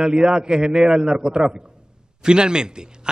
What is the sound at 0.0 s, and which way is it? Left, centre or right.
Speech, right.